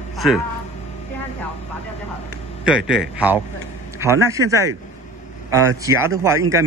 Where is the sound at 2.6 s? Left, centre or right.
Centre.